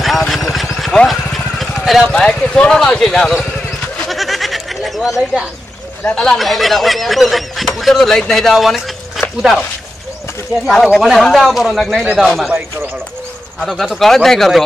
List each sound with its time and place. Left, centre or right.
0.3 s vehicle: centre
2.0 s speech: centre
4.1 s goat: centre
6.0 s speech: centre
10.7 s speech: centre
13.6 s speech: centre